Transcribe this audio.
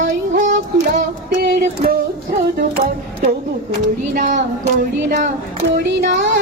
হোক রক্তের প্রচ্ছদপট, তবু করি না, করি না, করি না।